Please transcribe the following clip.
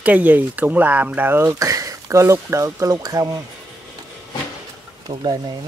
Cái gì cũng làm được, có lúc được có lúc không. Cuộc đời này.